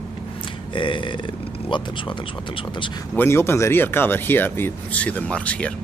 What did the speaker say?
What else, what else, what else, what else? When you open the rear cover here, you see the marks here.